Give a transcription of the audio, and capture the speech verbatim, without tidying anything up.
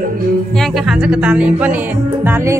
Yang ke hanja ketali boni darling.